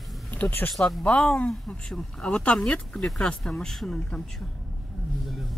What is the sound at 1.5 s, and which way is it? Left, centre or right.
Speech, centre.